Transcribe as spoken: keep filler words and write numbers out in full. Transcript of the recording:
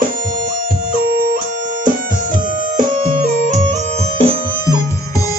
(no speech)